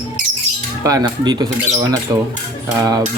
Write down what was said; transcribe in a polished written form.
Paanak dito sa dalawa na to. Sa